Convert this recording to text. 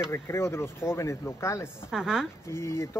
Recreo de los jóvenes locales. Ajá. Y